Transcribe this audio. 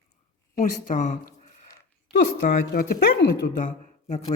Ось так. Достатньо. А тепер ми туди накладемо.